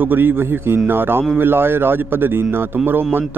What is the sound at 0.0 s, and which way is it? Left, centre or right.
A man's voice, right.